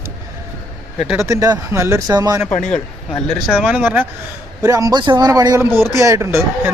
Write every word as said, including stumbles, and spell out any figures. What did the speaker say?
കെട്ടിടത്തിന്റെ നല്ലൊരു ശതമാനം പണികൾ, നല്ലൊരു ശതമാനം എന്ന് പറഞ്ഞാൽ ഒരു അമ്പത് ശതമാനം പണികളും പൂർത്തിയായിട്ടുണ്ട്.